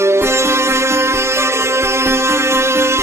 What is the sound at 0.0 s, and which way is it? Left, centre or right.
Music, right.